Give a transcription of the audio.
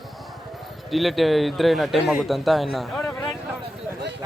ಇಲ್ಲೇ ಇದ್ದರೆ ಇನ್ನು ಟೈಮ್ ಆಗುತ್ತಂತ ಇನ್ನು.